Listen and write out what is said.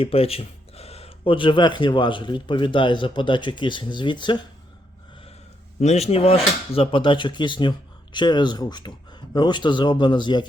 Печі. Отже, верхній важіль відповідає за подачу кисню звідси, нижній важіль за подачу кисню через рушту. Рушта зроблена з